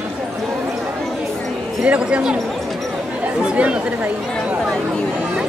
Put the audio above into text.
Si hubiera cuestión, si supieran hacer ahí, estar ahí libre.